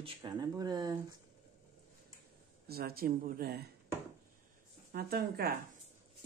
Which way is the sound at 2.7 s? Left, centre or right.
Right.